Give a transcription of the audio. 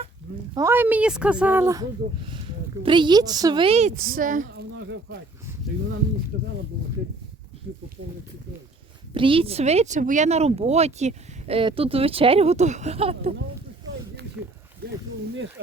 Ой, мені сказала. Приїдь швидше. А вона вже в хаті. Та й вона мені сказала, бо Василь хотів поповнити той. Приїдь швидше, бо я на роботі. Тут вечерю готувати. Вона от пішла і дивиться, я йшов вниз.